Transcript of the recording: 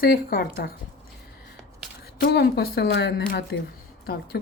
Цих картах. Хто вам посилає негатив? Так, цю.